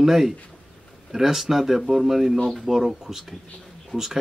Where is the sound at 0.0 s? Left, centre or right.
Centre.